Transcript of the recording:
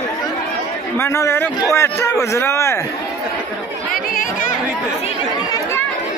मैंने देख रहे पोएटा घुस रहा है।